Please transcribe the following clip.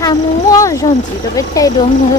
Mua rồi chỉ cho cái chạy đường.